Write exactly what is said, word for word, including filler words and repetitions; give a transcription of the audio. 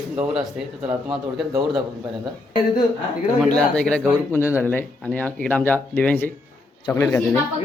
गौर असते. तर चला, तुम्हाला थोडक्यात गौर दाखवतो पहिल्यांदा. तर म्हटलं आता इकडे गौर पूजन झालेलं आहे आणि इकडे आमच्या दिव्यांशी चॉकलेट खाते ते.